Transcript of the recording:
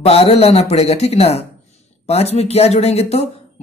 12 लाना पड़ेगा, ठीक ना। 5 में क्या जोड़ेंगे तो?